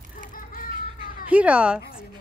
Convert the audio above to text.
Hira.